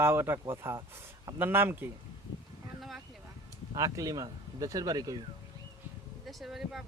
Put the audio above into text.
তাও একটা কথা। আপনার নাম কি? আমার নাম আকলিমা। আকলিমা। দেশের বাড়ি কই? দেশের বাড়ি।